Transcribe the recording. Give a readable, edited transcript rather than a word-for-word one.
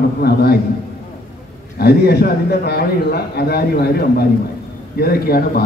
നടത്തുന്ന അദാനി, അതിനുശേഷം അതിന്റെ താഴെയുള്ള അദാനിമാരും അംബാനിമാരും, ഇതൊക്കെയാണ്.